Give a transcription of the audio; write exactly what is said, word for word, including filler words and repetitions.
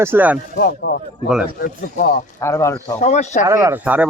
বেচলেন বলেন। সাড়ে বারোশো। সমস্যা। সাড়ে বারো, সাড়ে।